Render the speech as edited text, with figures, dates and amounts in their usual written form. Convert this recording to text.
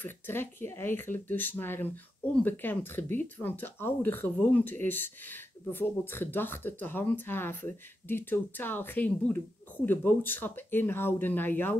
Vertrek je eigenlijk dus naar een onbekend gebied, want de oude gewoonte is bijvoorbeeld gedachten te handhaven die totaal geen goede boodschap inhouden naar jou.